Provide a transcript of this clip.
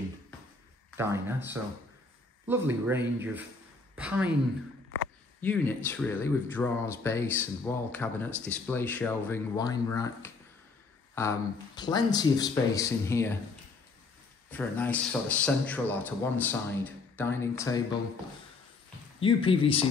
Diner, so lovely range of pine units really, with drawers, base and wall cabinets, display shelving, wine rack. Plenty of space in here for a nice sort of central or to one side dining table. UPVC.